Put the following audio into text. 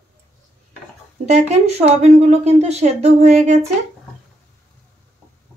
দেখেন সয়াবিনগুলো কিন্তু সেদ্ধ হয়ে গেছে।